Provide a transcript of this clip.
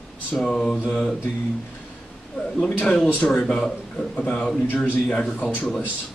So let me tell you a little story about New Jersey agriculturalists.